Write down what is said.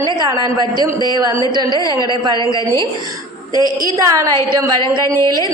കാണാൻ പറ്റും. ദേ വന്നിട്ടുണ്ട് ഞങ്ങളുടെ പഴങ്കഞ്ഞി. ഇതാണ് ഐറ്റം. പഴങ്കഞ്ഞിയിൽ.